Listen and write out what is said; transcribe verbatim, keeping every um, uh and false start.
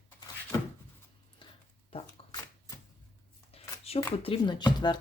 Так. Що потрібно четвертому?